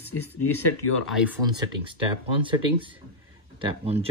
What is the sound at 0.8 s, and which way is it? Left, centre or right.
Speech, left.